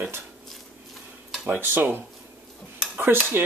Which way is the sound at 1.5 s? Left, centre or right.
Right.